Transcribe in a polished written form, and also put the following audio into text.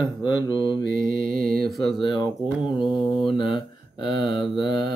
يهتدوا به فسيقولون هذا.